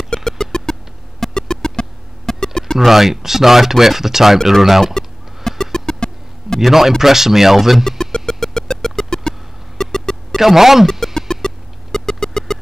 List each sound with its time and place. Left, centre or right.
0.1 s synthesizer: centre
1.3 s music: left
2.8 s speech: centre
5.5 s chicken: centre
5.9 s music: left
6.6 s speech: centre
8.0 s music: centre
10.4 s speech: centre
11.1 s music: centre